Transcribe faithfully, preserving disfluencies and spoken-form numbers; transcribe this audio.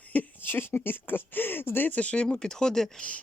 Щось мені здається, що йому підходить.